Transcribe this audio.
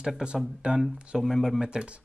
Constructors are done, so member methods.